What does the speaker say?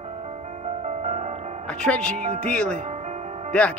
I treasure you dearly. That.